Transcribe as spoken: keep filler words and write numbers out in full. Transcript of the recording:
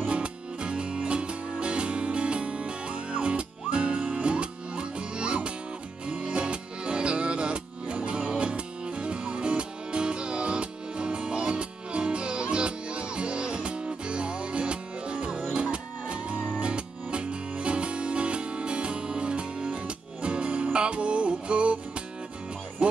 I woke up.